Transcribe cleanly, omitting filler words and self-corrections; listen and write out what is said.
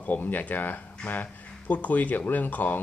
ผมอยากจะมาพูดคุยเกี่ยวกับเรื่องของ